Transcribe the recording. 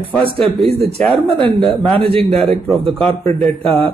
First step is the chairman and managing director of the corporate debtor.